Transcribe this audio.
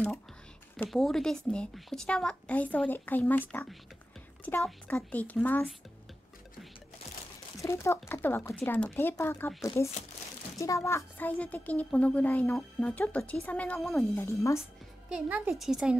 のボールですね。こちらはダイソーで買いました。こちらを使っていきます。それと、あとはこちらのペーパーカップです。こちらはサイズ的にこのぐらいのちょっと小さめのものになります。で、なんで小さい